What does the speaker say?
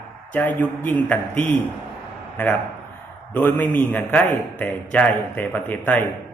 จะหยุดยิงทันที นะครับ โดยไม่มีเงื่อนไขแต่ใจแต่ประเทศไทย